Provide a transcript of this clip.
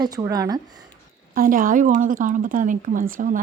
ചൂടാണ്. അതിന്റെ ആവി പോണത് കാണുമ്പോൾ തന്നെ നിങ്ങൾക്ക് മനസ്സിലാവും.